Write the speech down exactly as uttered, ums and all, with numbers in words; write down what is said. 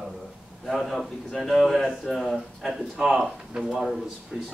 That would help because I know that uh, at the top, the water was pretty.